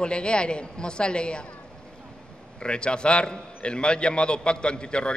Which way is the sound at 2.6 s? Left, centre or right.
Centre.